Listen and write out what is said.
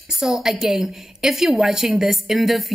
So again, if you're watching this in the